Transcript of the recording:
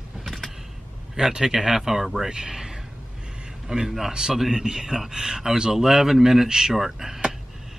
I gotta take a half hour break. I'm in southern Indiana. I was 11 minutes short.